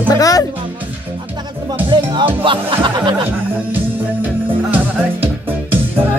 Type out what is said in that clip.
Tagal! Ang tagal tumabling. Aba!